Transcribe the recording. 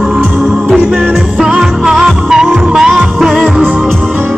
Even in front of all my friends.